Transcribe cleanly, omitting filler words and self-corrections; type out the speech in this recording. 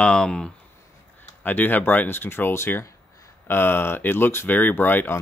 I do have brightness controls here. It looks very bright on